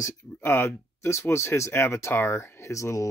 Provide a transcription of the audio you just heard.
This was his avatar, his little